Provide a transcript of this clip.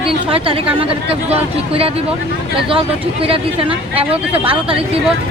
দিন 6 তারিখ আমাদেরকে জল ঠিক করে দিব, তো জল তো ঠিক করে দিছে না। এবার কাছে 12 তারিখ দিব।